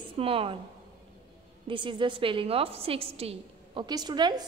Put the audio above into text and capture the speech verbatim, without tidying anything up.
Small. This is the spelling of sixty. Okay, students.